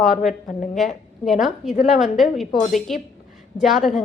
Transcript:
Forward பண்ணுங்கள். ஏன்னா இதில் வந்து இப்போதைக்கு ஜாதகங்கள்.